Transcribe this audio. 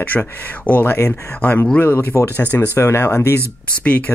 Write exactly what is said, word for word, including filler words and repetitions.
All that in. I'm really looking forward to testing this phone out, and these speakers.